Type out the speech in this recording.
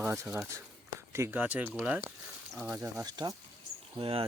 আগাছা গাছ, ঠিক গাছের গোড়ায় আগাছা গাছটা হয়ে আছে।